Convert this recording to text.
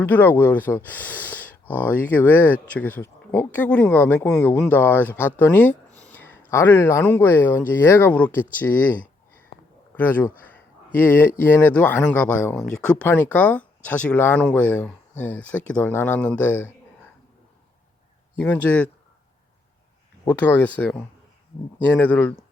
울더라고요. 그래서 아, 이게 왜 저기서 깨구리인가 맹꽁이가 운다 해서 봤더니 알을 나눈 거예요. 이제 얘가 울었겠지. 그래가지고 얘네도 아는가 봐요. 이제 급하니까 자식을 낳아놓은 거예요. 예, 새끼들 낳았는데 이건 이제 어떡하겠어요. 얘네들을.